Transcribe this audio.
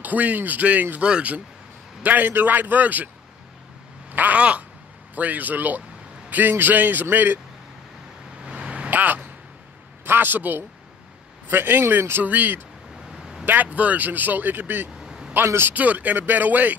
Queen James Version. That ain't the right version. Praise the Lord. King James made it possible for England to read that version so it could be understood in a better way.